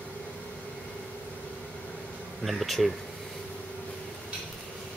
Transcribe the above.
Number 2.